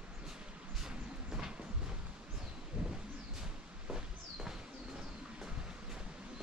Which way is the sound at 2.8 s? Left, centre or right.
Right.